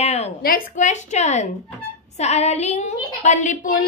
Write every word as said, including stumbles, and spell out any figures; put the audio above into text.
Next question. Sa Araling Panlipunan.